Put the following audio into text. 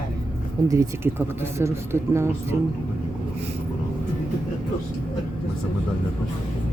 Вон дивіться, які кактуси ростуть на цьому. Ми за медаль не.